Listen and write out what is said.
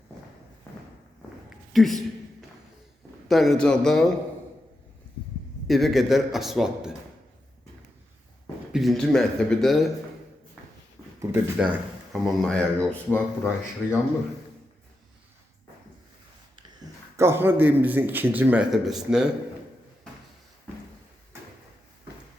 Düz dayanacaqdan evə qədər asfaltdır. Birinci mərtəbədə burada bir dənə hamamla ayaq yolusu var. Buranın işığı yanmır. Qalxaq evimizin ikinci mərtəbəsinə.